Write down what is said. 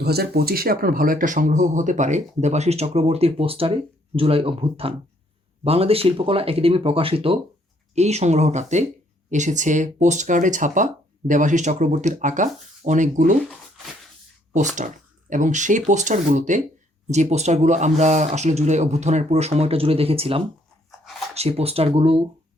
2025-এ আপনার ভালো একটা সংগ্রহ হতে পারে দেবাশিস চক্রবর্তীর পোস্টারে জুলাই অভ্যুত্থান। বাংলাদেশ শিল্পকলা একাডেমি প্রকাশিত এই সংগ্রহটাতে এসেছে পোস্টকার্ডে ছাপা দেবাশিস চক্রবর্তীর আঁকা অনেকগুলো পোস্টার, এবং সেই পোস্টারগুলোতে যে পোস্টারগুলো আমরা আসলে জুলাই অভ্যুত্থানের পুরো সময়টা জুড়ে দেখেছিলাম, সেই পোস্টারগুলো।